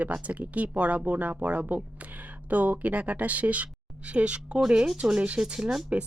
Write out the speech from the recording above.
বাচ্চাকে কি পড়াবো না পড়াবো। তো কেনাকাটা শেষ শেষ করে চলে এসেছিলাম।